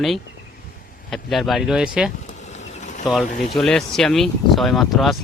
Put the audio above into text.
নেই, হ্যাপিদার বাড়ি রয়েছে। তো অলরেডি চলে এসেছি আমি, সবাই মাত্র।